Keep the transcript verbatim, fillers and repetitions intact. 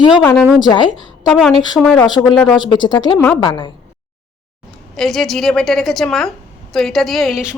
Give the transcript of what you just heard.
দিয়েও বানানো যায়, তবে অনেক সময় রসগোল্লার রস বেঁচে থাকলে মা বানায়। এই যে জিরে বেটে রেখেছে মা, তো এটা দিয়ে ইলিশ।